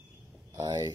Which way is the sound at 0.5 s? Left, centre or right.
Right.